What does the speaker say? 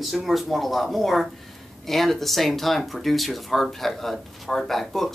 Consumers want a lot more, and at the same time, producers of hardback books.